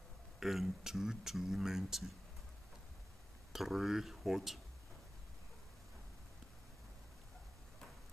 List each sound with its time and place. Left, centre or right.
0.4 s speech: centre
3.5 s speech: centre